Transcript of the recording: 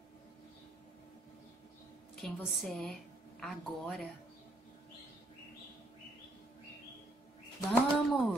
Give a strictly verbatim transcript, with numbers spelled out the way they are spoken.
Quem você é agora. Vamos!